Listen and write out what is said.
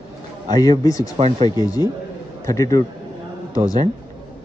IFB 6.5 kg 32,000.